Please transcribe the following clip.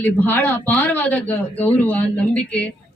ಬಹಳ ಅಪಾರವಾದ ಗೌರವ, ನಂಬಿಕೆ.